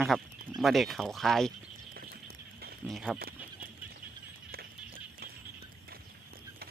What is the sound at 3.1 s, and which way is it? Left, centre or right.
Goat, right.